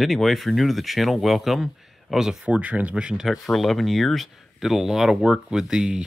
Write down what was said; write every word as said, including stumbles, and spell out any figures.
Anyway, if you're new to the channel, welcome. I was a Ford transmission tech for eleven years. Did a lot of work with the